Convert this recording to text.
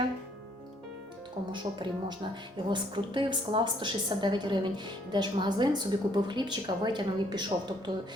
В такому шопері можна його скрутив, склав 169 гривень. Йдеш в магазин, собі купив хлібчика, витягнув і пішов. Тобто.